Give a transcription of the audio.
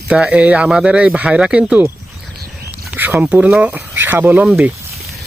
তা এই আমাদের এই ভাইরা কিন্তু সম্পূর্ণ স্বাবলম্বী।